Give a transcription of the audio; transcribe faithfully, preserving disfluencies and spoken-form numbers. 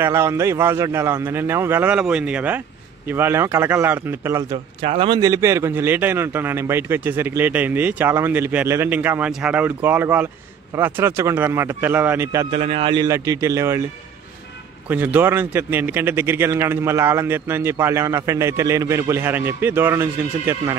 ఎలా ఉందో ఇవాళ చూడండి ఎలా ఉందో. నిన్నేమో వెలవెలబోయింది కదా, ఇవాళ ఏమో కలకలలాడుతుంది పిల్లలతో. చాలామంది వెళ్ళిపోయారు, కొంచెం లేట్ అయిన ఉంటున్నాను నేను బయటకు వచ్చేసరికి లేట్ అయింది, చాలామంది వెళ్ళిపోయారు. లేదంటే ఇంకా మంచి హడావుడి గోల గోల రచ్చరచ్చగా ఉంటుంది అనమాట. పిల్లలని పెద్దలని వాళ్ళు వీళ్ళు అటు ఇటు వెళ్ళేవాళ్ళు. కొంచెం దూరం నుంచి తెస్తున్నాను, ఎందుకంటే దగ్గరికి వెళ్ళిన కాడ నుంచి మళ్ళీ వాళ్ళని తెస్తున్నా అని చెప్పి వాళ్ళు ఏమైనా అఫెండ్ అయితే లేనిపోయిన పులిహార అని చెప్పి దూరం నుంచి నిమిషం తెస్తున్నాను.